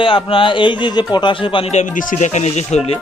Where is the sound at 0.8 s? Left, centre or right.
Left.